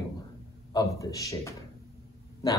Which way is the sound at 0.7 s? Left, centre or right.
Centre.